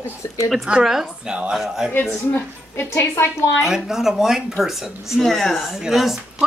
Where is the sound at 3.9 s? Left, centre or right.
Centre.